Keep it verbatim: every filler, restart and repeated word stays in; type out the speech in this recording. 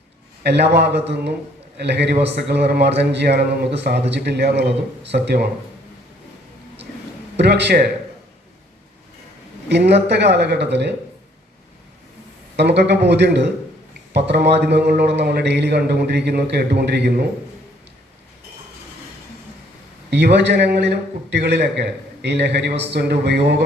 എല്ലാ ഭാഗത്തു നിന്നും ലഹരി വസ്തുക്കൾ നിർമ്മാർജ്ജനം ചെയ്യാനൊന്നും നമുക്ക് സാധിച്ചിട്ടില്ല എന്നുള്ളതും സത്യമാണ്. ഒരുപക്ഷെ ഇന്നത്തെ കാലഘട്ടത്തിൽ നമുക്കൊക്കെ ബോധ്യമുണ്ട്, പത്രമാധ്യമങ്ങളിലൂടെ നമ്മൾ ഡെയിലി കണ്ടുകൊണ്ടിരിക്കുന്നു, കേട്ടുകൊണ്ടിരിക്കുന്നു, യുവജനങ്ങളിലും കുട്ടികളിലൊക്കെ ഈ ലഹരി വസ്തുവിൻ്റെ ഉപയോഗം.